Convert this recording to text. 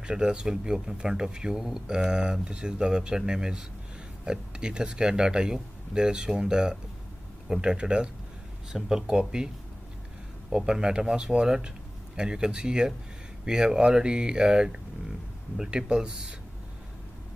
Address will be open in front of you. This is the website name is etherscan.io. There is shown the contract address. Simple copy, open MetaMask wallet, and you can see here we have already added multiples.